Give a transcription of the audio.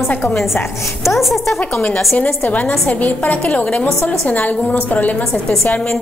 Vamos a comenzar. Todas estas recomendaciones te van a servir para que logremos solucionar algunos problemas, especialmente